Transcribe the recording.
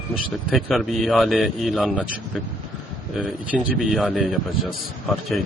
Yapmıştık. Tekrar bir ihale ilanına çıktık. İkinci bir ihale yapacağız parke.